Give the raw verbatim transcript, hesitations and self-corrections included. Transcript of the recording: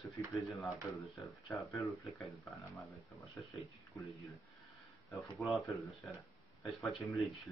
Să fii prezent la apelul de seară. Făcea apelul, plecai după aia, n-am mai aveai treabă. Așa și aici, cu legile. Au făcut la apelul de seară. Hai să facem legi.